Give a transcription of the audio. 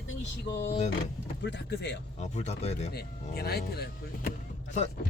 당기시고 네네. 불 다 끄세요. 아, 불 다 꺼야 돼요? 네. 어. 라이트는 불.